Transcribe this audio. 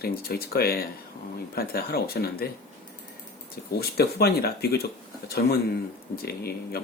이제 저희 치과에 임플란트 하러 오셨는데 이제 50대 후반이라 비교적 젊은 이제.